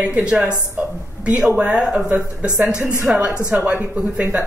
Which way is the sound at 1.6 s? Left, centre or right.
Centre.